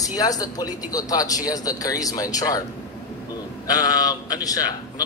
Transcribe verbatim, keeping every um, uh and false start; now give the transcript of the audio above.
He has that political touch, he has that charisma and charm. Um, ano siya?